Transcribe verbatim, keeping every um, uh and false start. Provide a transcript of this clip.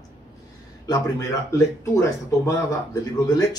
La primera lectura está tomada del libro del Éxodo.